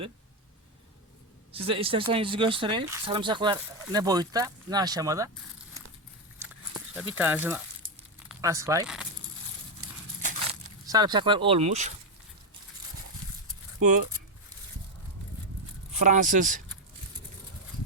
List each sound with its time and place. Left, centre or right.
1.5 s speech: centre
6.4 s a sound: centre
8.3 s speech: centre
10.2 s speech: centre
16.0 s speech: right